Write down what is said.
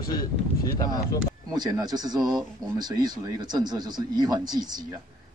是，其实坦白说，目前呢，就是说我们水利署的一个政策就是以缓济急啊。